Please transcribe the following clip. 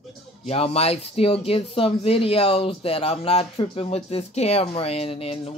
Y'all might still get some videos that I'm not tripping with this camera and